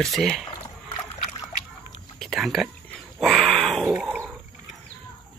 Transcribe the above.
Bersih. Kita angkat. Wow.